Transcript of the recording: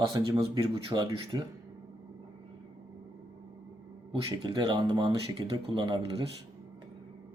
Basıncımız 1.5'a düştü. Bu şekilde randımanlı şekilde kullanabiliriz.